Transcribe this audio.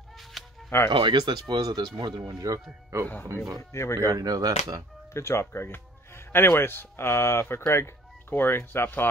All right. Oh, I guess that spoils that there's more than one Joker. Oh, here we go. We already know that, though. Good job, Craigie. Anyways, for Craig, Corey, Zap Talk.